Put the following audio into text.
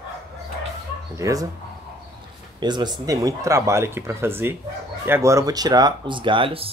Beleza? Mesmo assim tem muito trabalho aqui para fazer. E agora eu vou tirar os galhos.